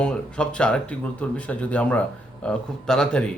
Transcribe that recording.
সবচেয়ে আরেকটি গুরুত্বপূর্ণ বিষয়, যদি আমরা খুব তাড়াতাড়ি।